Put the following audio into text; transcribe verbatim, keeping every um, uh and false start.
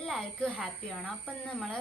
എല്ലാവർക്കും ഹാപ്പി ആണ്. അപ്പം നമ്മൾ.